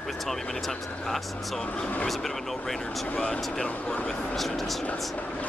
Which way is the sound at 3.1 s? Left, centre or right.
Left.